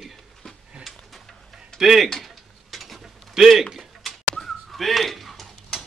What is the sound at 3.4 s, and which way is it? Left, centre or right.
Speech, centre.